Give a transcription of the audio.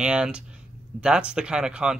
And that's the kind of content.